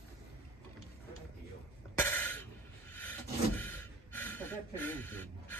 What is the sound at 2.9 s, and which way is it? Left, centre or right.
Rub, centre.